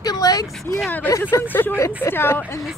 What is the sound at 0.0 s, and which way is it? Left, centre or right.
Vehicle, left.